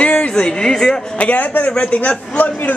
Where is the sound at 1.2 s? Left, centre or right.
Left.